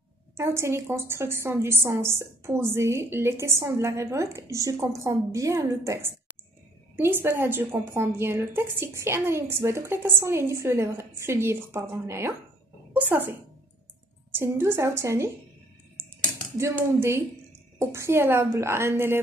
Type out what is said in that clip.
عاوتاني construction du sens, poser les questions de la rubrique je comprends bien le texte. بالنسبة لهاد je comprends bien le texte، يكفي انني نكتب هذوك les questions اللي عندي في le livre pardon هنايا وصافي. تندوز عاوتاني demander au préalable à un élève.